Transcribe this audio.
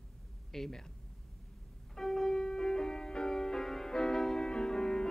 Amen.